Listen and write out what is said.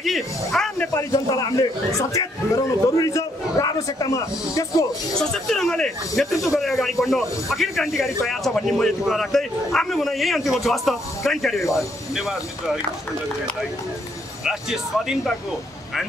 कि आम नेपाली जनतालाई हामीले सचेत गराउनु जरुरी छ र आवश्यकतामा त्यसको सशक्त ढङ्गले नेतृत्व गरेर अगाडि बढ्न अखिल क्रान्तिकारी तयार छ भन्ने म यति कुरा राख्दै आफ्नो भनाइ यही अन्त्य गर्छु। हस्त क्रान्तिकारी भयो। धन्यवाद मित्र हरिकृष्ण गजुरेललाई। राष्ट्रिय स्वाधीनताको।